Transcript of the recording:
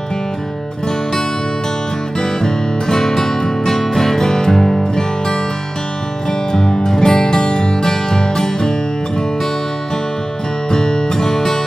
(no speech)